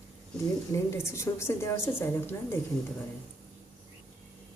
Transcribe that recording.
Link description বক্সে দেওয়া আছে, চাইলে আপনারা দেখে নিতে পারেন।